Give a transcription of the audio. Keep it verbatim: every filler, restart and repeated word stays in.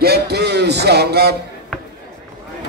ยกที่สองครับ